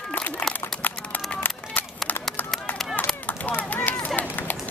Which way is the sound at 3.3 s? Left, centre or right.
Left.